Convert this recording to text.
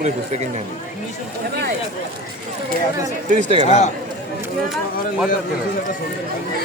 খুচরা কিনে আনি। 30 টাকা না?